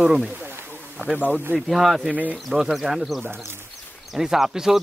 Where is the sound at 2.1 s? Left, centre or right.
Right.